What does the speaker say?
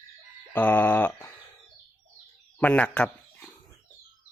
มันหนักครับ